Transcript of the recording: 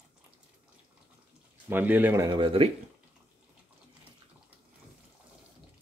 മല്ലിയിലയും കൂടെ അങ്ങ് വെതറി.